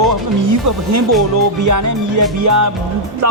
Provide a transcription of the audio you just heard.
အမီးဟင်းပိုလို့ဘီယာနဲ့မြည်တယ်ဘီယာ။